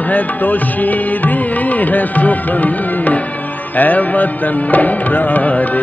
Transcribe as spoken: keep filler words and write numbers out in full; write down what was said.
है तो शीरी है सुखन, ऐ वतन प्यारे।